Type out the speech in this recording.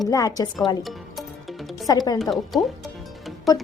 ఇందులో యాడ్ చేసుకోవాలి. సరిపడంత ఉప్పు.